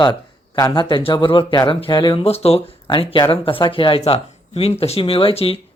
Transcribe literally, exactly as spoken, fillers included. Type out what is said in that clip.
कान्हा त्यांच्याबरोबर कॅरम खेळायला येऊन बसतो आणि कॅरम कसा खेळायचा, क्वीन कशी मिळवायची.